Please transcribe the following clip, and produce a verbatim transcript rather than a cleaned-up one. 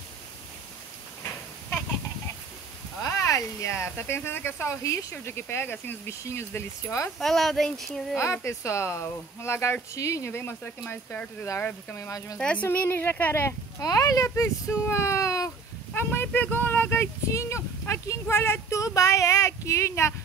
Olha, tá pensando que é só o Richard que pega assim os bichinhos deliciosos? Olha lá o dentinho dele. Ó, pessoal, um lagartinho. Vem mostrar aqui mais perto da árvore, que é uma imagem mais Parece um mini jacaré. Olha, pessoal, a mãe pegou um lagartinho aqui em Guaratuba, é aqui na